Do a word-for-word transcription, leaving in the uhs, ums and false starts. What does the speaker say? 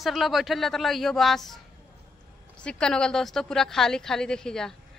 Sir बैठल जात रहा, इहो बांस सिक्कन हो गल दोस्तों, पूरा खाली खाली देखी जा।